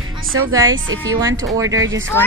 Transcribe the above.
So guys, if you want to order, just